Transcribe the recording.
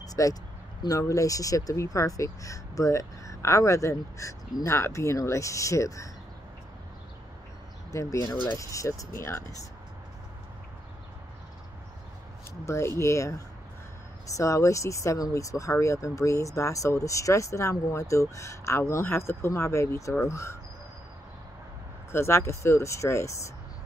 Expect no relationship to be perfect, but I'd rather not be in a relationship than be in a relationship, to be honest. But yeah, so I wish these 7 weeks will hurry up and breeze by, so the stress that I'm going through, I won't have to put my baby through, because I can feel the stress.